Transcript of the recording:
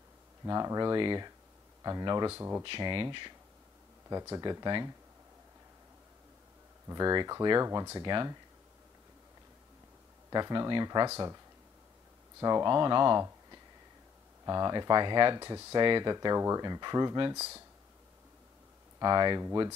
Not really a noticeable change. That's a good thing. Very clear once again. Definitely impressive. So all in all, if I had to say that there were improvements, I would